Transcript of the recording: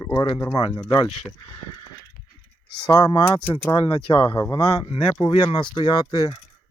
Оре нормально. Далі. Сама центральна тяга, вона не повинна стояти.